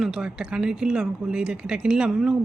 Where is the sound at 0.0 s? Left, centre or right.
Centre.